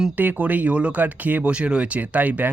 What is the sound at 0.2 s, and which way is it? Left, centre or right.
Speech, right.